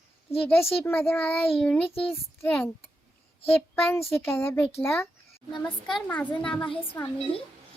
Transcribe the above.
लिडरशिपमध्ये मला unity strength हे पण शिकायला भेटलं. नमस्कार, माझं नाव आहे स्वामिनी.